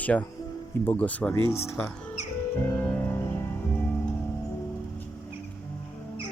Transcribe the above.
I błogosławieństwa.